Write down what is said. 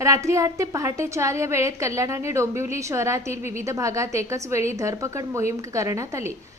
रात्री 8 ते पहाटे 4 या वेळेत कल्याण आणि डोंबिवली शहरातील विविध भागात एकच वेळी धरपकड मोहीम करण्यात आली.